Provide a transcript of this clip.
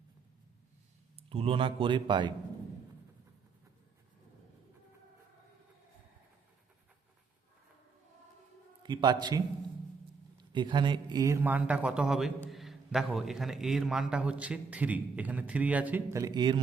তুলনা করে পাই। কি পাচ্ছি? এখানে এর মানটা কত হবে? দেখো, এখানে এর মানটা হচ্ছে 3, এখানে 3 আছে, তাহলে এর